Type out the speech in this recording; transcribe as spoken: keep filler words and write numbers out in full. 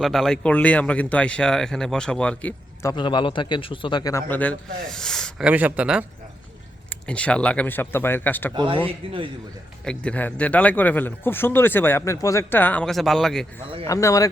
ডালাই করলেই আমরা কিন্তু আইসা এখানে বসাবো আর কি। তো আপনারা ভালো থাকেন, সুস্থ থাকেন। আপনাদের আগামী সপ্তাহ না, ইনশাআল্লাহ আগামী সপ্তাহ ভাইয়ের কাজটা করবো একদিন। হ্যাঁ, ডালাই করে ফেলেন। খুব সুন্দর হয়েছে ভাই আপনার প্রজেক্টটা, আমার কাছে ভালো লাগে। আপনি আমার।